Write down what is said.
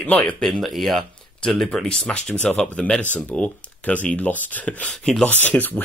It might have been that he deliberately smashed himself up with a medicine ball because he lost his